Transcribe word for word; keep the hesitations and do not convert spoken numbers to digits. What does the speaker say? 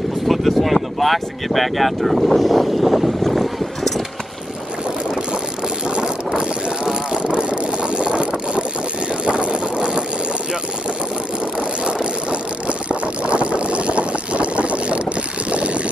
Let's put this one in the box and get back after him. Yep.